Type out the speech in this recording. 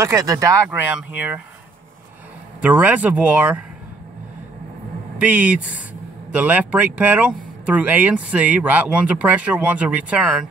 Look at the diagram here. The reservoir feeds the left brake pedal through A and C, right? One's a pressure, one's a return.